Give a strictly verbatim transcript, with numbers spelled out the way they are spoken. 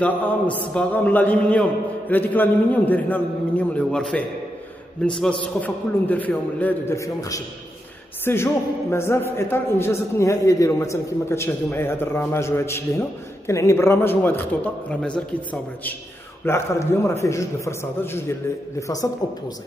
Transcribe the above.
من الصباغه، من الالومنيوم. على ديك الالومنيوم داير هنا الالومنيوم اللي هو رفيع. بالنسبة للسقوفه كلهم دار فيهم ال L E D ودار فيهم الخشب. ال séjour مازال في إطار الإنجازات النهائية ديالو. مثلا كما كتشاهدوا معايا هذا ال ramage وهذا الشيء اللي هنا، كنعني بال ramage هو هاد الخطوطه راه مازال كيتصاوب هذا الشيء. والعقار اليوم راه فيه جوج الفرصادات، جوج ديال les façades opposées.